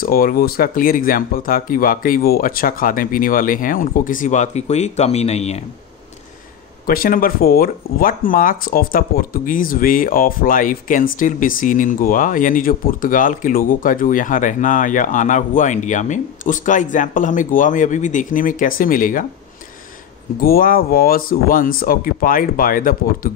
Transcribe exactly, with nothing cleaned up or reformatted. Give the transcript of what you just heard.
और वो उसका क्लियर एग्जाम्पल था कि वाकई वो अच्छा खाने पीने वाले हैं, उनको किसी बात की कोई कमी नहीं है। Question number four, what marks of the Portuguese way of life can still be seen in Goa? यानी जो पुर्तगाल के लोगों का जो यहाँ रहना या आना हुआ इंडिया में, उसका एग्जाम्पल हमें गोवा में अभी भी देखने में कैसे मिलेगा? Goa was once occupied by the Portuguese.